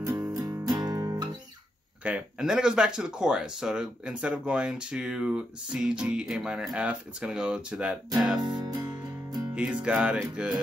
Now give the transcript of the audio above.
Okay, and then it goes back to the chorus. So instead of going to C, G, A minor, F, it's going to go to that F. He's got it good.